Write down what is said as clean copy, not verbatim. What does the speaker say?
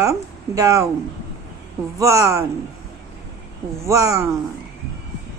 Down. 1, 1.